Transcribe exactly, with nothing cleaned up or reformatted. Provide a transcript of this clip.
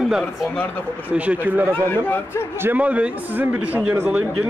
Onlar da Photoshop. Teşekkürler efendim. Cemal Bey, sizin bir düşüncenizi alayım. Gelin.